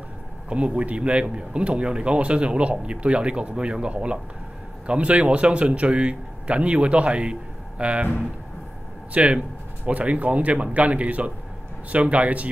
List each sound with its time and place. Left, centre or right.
0.5 s speech: right
9.1 s speech: right